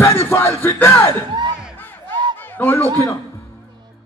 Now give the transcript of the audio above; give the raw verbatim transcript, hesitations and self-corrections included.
Pedophile for dead. No look, you know.